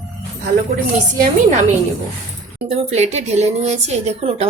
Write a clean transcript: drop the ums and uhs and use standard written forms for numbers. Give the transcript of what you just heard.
ভালো করে মিশিয়ে আমি নামিয়ে নেব। কিন্তু আমি প্লেটে ঢেলে নিয়েছি। এই দেখুন, ওটা।